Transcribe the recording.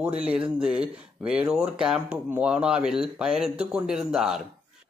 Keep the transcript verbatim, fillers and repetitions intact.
ஊரில் இருந்து வேறோர் கேம்ப் மோனாவில் பயணித்துக் கொண்டிருந்தார்.